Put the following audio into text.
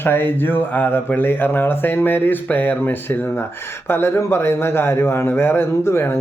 Shaiju Adappally, Ernakulam saint Mary's prayer മിഷനിൽ നിന്ന്. പലരും പറയുന്ന കാര്യമാണ്, വേറെ എന്ത് വേണമെങ്കിലും.